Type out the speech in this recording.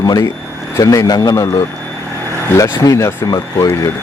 மணி சென்னை நங்கநல்லூர் லட்சுமி நரசிம்மர் கோயில்.